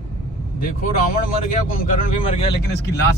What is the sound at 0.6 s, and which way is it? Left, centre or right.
Speech, left.